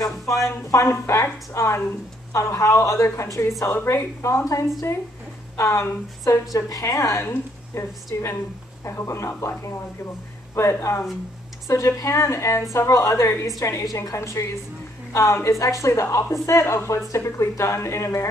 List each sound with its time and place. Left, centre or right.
0.2 s speech: centre
0.7 s a woman's voice: left
5.6 s a woman's voice: left
6.5 s a woman's voice: left
10.5 s a woman's voice: left